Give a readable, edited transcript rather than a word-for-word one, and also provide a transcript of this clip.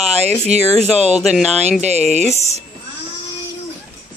5 years old in 9 days.